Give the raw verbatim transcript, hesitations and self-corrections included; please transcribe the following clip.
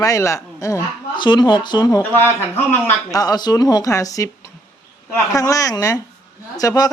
ไว้ละเออศูนย์หกศูนย์หก แต่ว่าขันเฮามักๆนี่ เอาเอาศูนย์หกห้าสิบ แต่ว่าขัน ข้างล่างนะ เฉพาะ